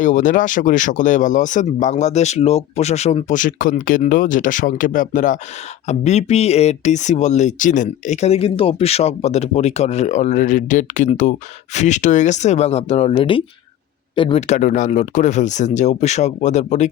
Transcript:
বোনেরা, আশা করি সকলেই ভালো আছেন। বাংলাদেশ লোক প্রশাসন প্রশিক্ষণ কেন্দ্র, যেটা সংক্ষেপে আপনারা বিপিএটিসি বললেই চিনেন, এখানে কিন্তু অফিস সহায়ক পদের পরীক্ষার অলরেডি ডেট কিন্তু ফিক্সড হয়ে গেছে এবং আপনারা অলরেডি এডমিট কার্ডও ডাউনলোড করে ফেলছেন যে অফিস সহায়ক পদের পরীক্ষা।